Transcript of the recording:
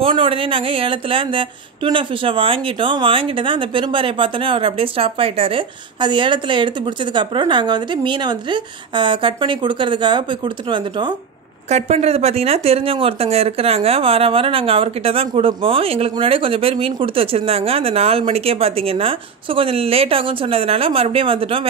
போன உடனே நாங்கள் ஏலத்தில் அந்த டூனா ஃபிஷ்ஷை வாங்கிட்டோம். வாங்கிட்டு தான் அந்த பெரும்பாறையை பார்த்தோன்னே அவர் அப்படியே ஸ்டாப் ஆகிட்டார். அது ஏலத்தில் எடுத்து பிடிச்சதுக்கப்புறம் நாங்கள் வந்துட்டு மீனை வந்துட்டு கட் பண்ணி கொடுக்கறதுக்காக போய் கொடுத்துட்டு வந்துட்டோம். கட் பண்ணுறது பார்த்திங்கன்னா தெரிஞ்சவங்க ஒருத்தங்க இருக்கிறாங்க. வாரம் வாரம் நாங்கள் அவர்கிட்ட தான் கொடுப்போம். எங்களுக்கு முன்னாடியே கொஞ்சம் பேர் மீன் கொடுத்து வச்சுருந்தாங்க அந்த 4 மணிக்கே பார்த்திங்கன்னா. ஸோ கொஞ்சம் லேட் ஆகும்னு சொன்னதுனால மறுபடியும் வந்துட்டோம்.